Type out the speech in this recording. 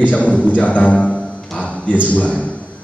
项目的估价单把它列出来。